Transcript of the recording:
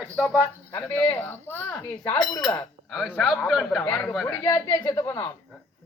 சித்தப்பா. தம்பி, நீ சாப்பிடுவ. அவன் சாப்பிட்டு வந்துட்டான். எனக்கு பிடிக்காதே சித்தப்பனா.